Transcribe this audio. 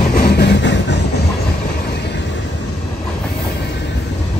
(no speech)